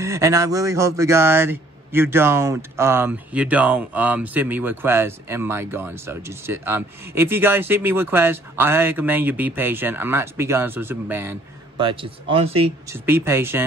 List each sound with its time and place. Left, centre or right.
0.0 s speech: centre